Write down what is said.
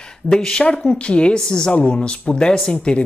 Deixar com que esses alunos pudessem ter